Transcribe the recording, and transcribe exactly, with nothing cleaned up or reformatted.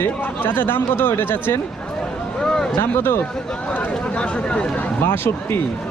চাচা দাম কত এটা চাচ্ছেন? দাম কত? বাষট্টি।